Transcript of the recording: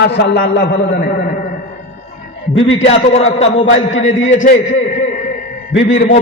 মাশাআল্লাহ, আল্লাহ ভালো জানে। বিবিকে এত বড় একটা মোবাইল কিনে দিয়েছে, বিবির।